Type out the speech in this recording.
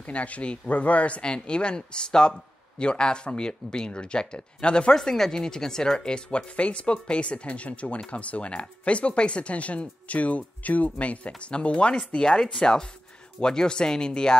Can actually reverse and even stop your ad from being rejected. Now, the first thing that you need to consider is what Facebook pays attention to when it comes to an ad. Facebook pays attention to two main things. Number one is the ad itself, what you're saying in the